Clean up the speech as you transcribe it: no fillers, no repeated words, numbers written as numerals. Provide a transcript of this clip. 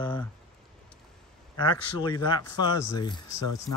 actually that fuzzy, so it's not.